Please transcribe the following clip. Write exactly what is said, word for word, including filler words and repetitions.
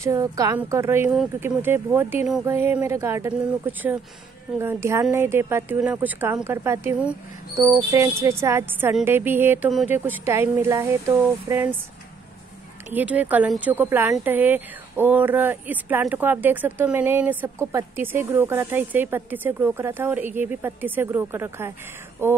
काम कर रही हूँ, क्योंकि मुझे बहुत दिन हो गए हैं मेरे गार्डन में मैं कुछ ध्यान नहीं दे पाती हूँ, ना कुछ काम कर पाती हूँ। तो फ्रेंड्स वैसे आज संडे भी है तो मुझे कुछ टाइम मिला है। तो फ्रेंड्स ये जो है कलंचो को प्लांट है और इस प्लांट को आप देख सकते हो, मैंने इन्हें सबको पत्ती से ग्रो करा था, इसे भी पत्ती से ग्रो करा था और ये भी पत्ती से ग्रो कर रखा है। और।